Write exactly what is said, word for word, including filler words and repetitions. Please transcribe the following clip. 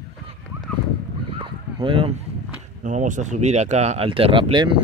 Bueno, nos vamos a subir acá al terraplén.